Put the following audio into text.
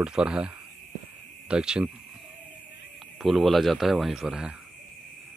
पर है, दक्षिण पुल बोला जाता है, वहीं पर है।